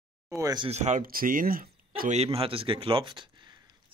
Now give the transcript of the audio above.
Oh, es ist 9:30. Soeben hat es geklopft.